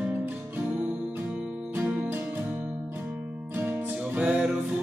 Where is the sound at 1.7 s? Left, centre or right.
Right.